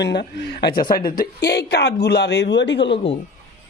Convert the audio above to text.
না। আচ্ছা সাইডে তো এই কাঠগুলো আর এই রুয়াটি গুলো গো।